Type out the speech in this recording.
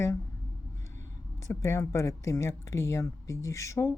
Це прямо перед тим, як клієнт підійшов.